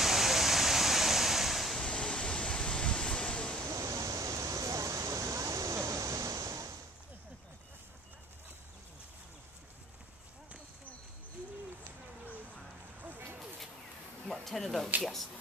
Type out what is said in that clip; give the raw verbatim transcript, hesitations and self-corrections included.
What, ten of those, yes.